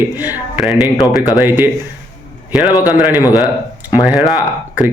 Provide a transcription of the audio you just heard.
Trending topic ಅದೈತಿ. ಹೇಳ್ಬೇಕಂದ್ರೆ ನಿಮಗೆ ಮಹಿಳಾ.